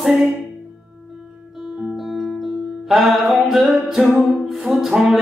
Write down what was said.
Avant de tout foutre en l'air.